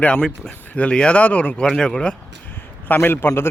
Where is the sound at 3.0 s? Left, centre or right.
Left.